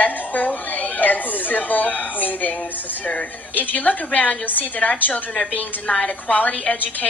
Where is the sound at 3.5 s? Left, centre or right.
Left.